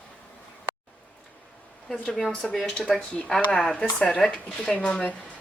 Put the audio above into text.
Ja zrobiłam sobie jeszcze taki ala deserek i tutaj mamy